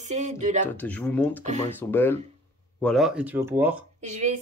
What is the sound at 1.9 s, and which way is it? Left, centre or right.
Speech, centre.